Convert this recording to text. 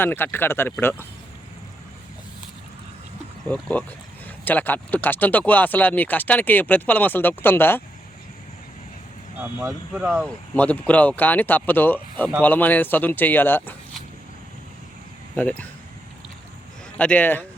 దాన్ని కట్టు కడతారు ఇప్పుడు. Okay okay. చాలా కష్టం తక్కువ. అసలు మీ కష్టానికి ప్రతిఫలం అసలు దక్కుతుందా? మదుపు రావు. మదుపుకు రావు, కానీ తప్పదు, పొలం అనేది చదును చెయ్యాలా. అదే అదే.